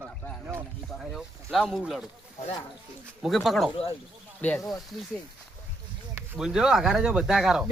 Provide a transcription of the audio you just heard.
લાવ, હું લડું. મુકે પકડો બે. બોલજો, આઘારે જો બધા આઘારો.